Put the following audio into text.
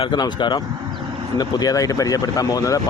എല്ലാവർക്കും നമസ്കാരം. ഇന്ന് പുതിയതായിട്ട് പരിചയപ്പെടുത്താൻ പോകുന്നത്.